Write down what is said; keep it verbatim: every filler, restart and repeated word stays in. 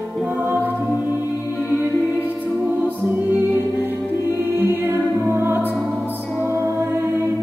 Nach dir dich zu sehen, dir nah zu sein.